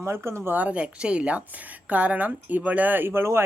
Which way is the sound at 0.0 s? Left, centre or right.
Right.